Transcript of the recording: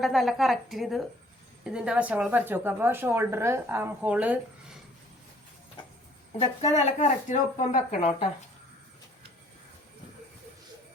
നല്ല കറക്റ്റിന് ഇതിന്റെ വശങ്ങൾ പറിച്ചു നോക്കുക. അപ്പോൾ shoulder, arm hole ഇതൊക്കെ നല്ല കറക്റ്റിന് ഒപ്പം വെക്കണം കേട്ടോ.